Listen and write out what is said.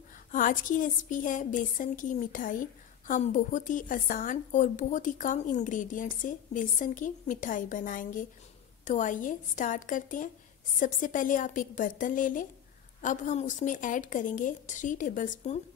आज की रेसिपी है बेसन की मिठाई। हम बहुत ही आसान और बहुत ही कम इंग्रेडिएंट से बेसन की मिठाई बनाएंगे। तो आइए स्टार्ट करते हैं। सबसे पहले आप एक बर्तन ले लें। अब हम उसमें ऐड करेंगे 3 टेबलस्पून।